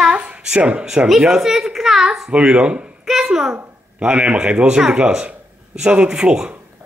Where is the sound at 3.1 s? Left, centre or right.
Centre.